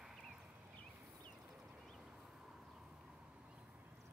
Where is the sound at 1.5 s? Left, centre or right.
Centre.